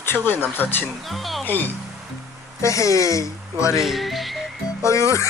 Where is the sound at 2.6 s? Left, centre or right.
Left.